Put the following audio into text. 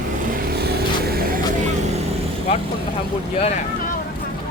วัดคนมาทำบุญเยอะเนี่ย